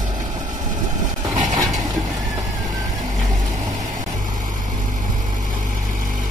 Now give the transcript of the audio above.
(no speech)